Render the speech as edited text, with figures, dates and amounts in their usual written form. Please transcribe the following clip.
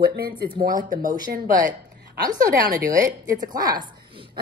It's more like the motion, but I'm so down to do it. It's a class.